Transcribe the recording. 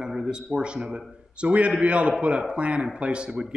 Under this portion of it. So we had to be able to put a plan in place that would get.